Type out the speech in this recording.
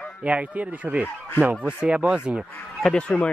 É a arteira? Deixa eu ver. Não, você é a bozinha. Cadê sua irmã?